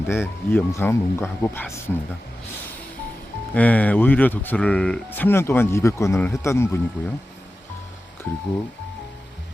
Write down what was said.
이 영상은 뭔가 하고 봤습니다. 예, 오히려 독서를 3년 동안 200권을 했다는 분이고요. 그리고